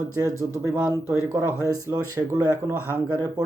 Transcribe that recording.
যে যুদ্ধবিমান তৈরি করা হয়েছিল সেগুলো এখনও হাঙ্গারে।